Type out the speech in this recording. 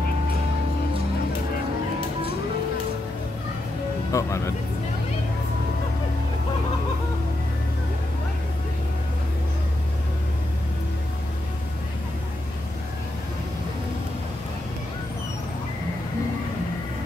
Oh, my bad.